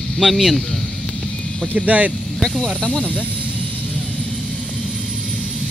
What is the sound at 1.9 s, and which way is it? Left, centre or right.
Speech, right.